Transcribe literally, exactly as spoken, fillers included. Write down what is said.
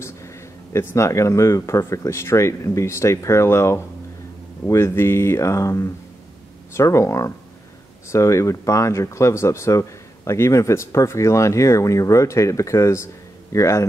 It's not gonna move perfectly straight and be stay parallel with the um, servo arm. So it would bind your clevis up. So like even if it's perfectly aligned here, when you rotate it, because you're at an